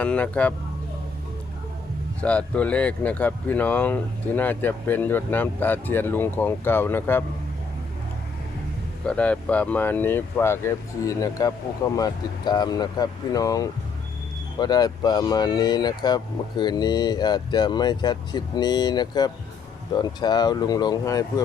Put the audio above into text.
นะครับ ศาสตร์ตัวเลขนะครับ พี่น้องที่น่าจะเป็นหยดน้ำตาเทียนลุงของเก่านะครับ ก็ได้ประมาณนี้ฝาก FC นะครับ ผู้เข้ามาติดตามนะครับ พี่น้อง ก็ได้ประมาณนี้นะครับ เมื่อคืนนี้อาจจะไม่ชัดคลิปนี้นะครับ ตอนเช้าลุงลงให้เพื่อ